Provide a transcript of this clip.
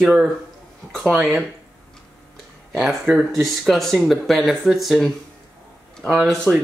Client, after discussing the benefits, and honestly,